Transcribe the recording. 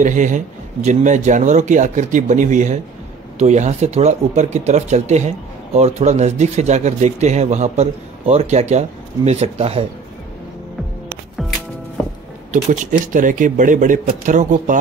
रहे हैं जिनमें जानवरों की आकृति बनी हुई है। तो यहाँ से थोड़ा ऊपर की तरफ चलते हैं और थोड़ा नज़दीक से जाकर देखते हैं वहाँ पर और क्या-क्या मिल सकता है। तो कुछ इस तरह के बड़े-बड़े पत्थरों को पार।